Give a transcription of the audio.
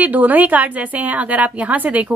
दोनों ही कार्ड्स ऐसे हैं, अगर आप यहाँ से देखो।